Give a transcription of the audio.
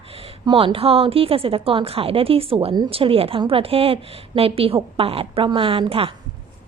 หมอนทองที่เกษตรกรขายได้ที่สวนเฉลี่ยทั้งประเทศในปี 68 ประมาณค่ะ